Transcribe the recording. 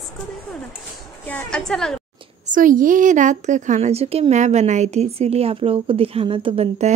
इसको देखो ना, क्या अच्छा लग रहा। सो ये है रात का खाना जो कि मैं बनाई थी, इसीलिए आप लोगों को दिखाना तो बनता है।